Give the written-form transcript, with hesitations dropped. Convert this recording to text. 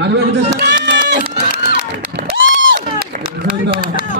ମାରିବାକୁ ଚେଷ୍ଟା ସହିତ।